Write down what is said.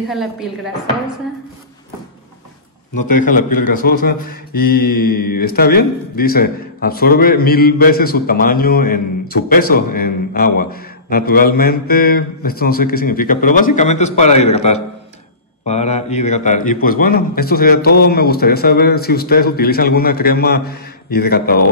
Deja la piel grasosa. No te deja la piel grasosa y está bien, dice, absorbe 1000 veces su tamaño en su peso en agua. Naturalmente, esto no sé qué significa, pero básicamente es para hidratar. Para hidratar. Y pues bueno, esto sería todo. Me gustaría saber si ustedes utilizan alguna crema hidratadora.